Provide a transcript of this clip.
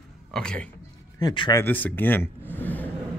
Okay, I'm gonna try this again.